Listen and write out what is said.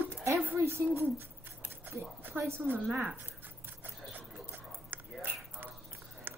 Every single place on the map.